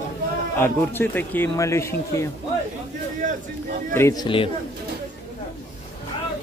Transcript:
Огурцы такие малюсенькие. 30 лир.